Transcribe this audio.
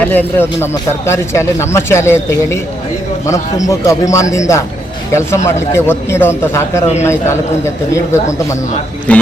ಶಾಲೆ ಅಂದರೆ ಒಂದು ನಮ್ಮ ಸರ್ಕಾರಿ ಶಾಲೆ, ನಮ್ಮ ಶಾಲೆ ಅಂತ ಹೇಳಿ ಮನಪೂರ್ವಕ ಅಭಿಮಾನದಿಂದ ಕೆಲಸ ಮಾಡಲಿಕ್ಕೆ ಒತ್ತು ನೀಡುವಂಥ ಸಹಕಾರವನ್ನು ಈ ತಾಲೂಕಿನ ಜನತೆ ನೀಡಬೇಕು ಅಂತ ಮನವಿ ಮಾಡ್ತೀನಿ.